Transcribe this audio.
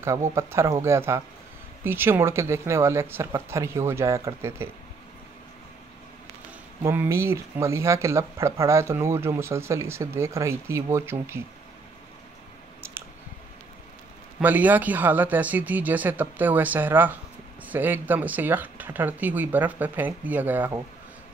वो पत्थर हो गया था। पीछे मुड़ के देखने वाले अक्सर पत्थर ही हो जाया करते थे। मम्मीर। मलीहा के लब फड़फड़ाए तो नूर, जो मुसलसल इसे देख रही थी, वो चौंकी। मलीहा की हालत ऐसी थी जैसे तपते हुए सहरा से एकदम इसे यख ठठरती हुई बर्फ़ पर फेंक दिया गया हो।